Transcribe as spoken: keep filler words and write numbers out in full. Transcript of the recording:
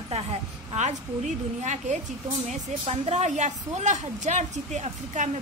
है। आज पूरी दुनिया के चीतों में से पंद्रह या सोलह हजार चीते अफ्रीका में।